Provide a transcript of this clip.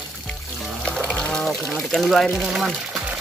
Wow, kita matikan dulu airnya teman-teman.